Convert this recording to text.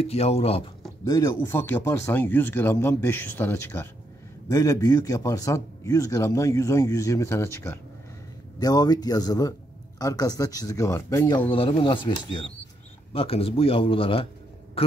Yavru hap. Böyle ufak yaparsan 100 gramdan 500 tane çıkar. Böyle büyük yaparsan 100 gramdan 110-120 tane çıkar. Devavit yazılı, arkasında çizgi var. Ben yavrularımı nasıl besliyorum? Bakınız bu yavrulara.